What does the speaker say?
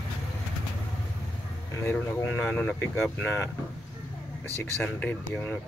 Mayroon akong na pick up na 600 yung.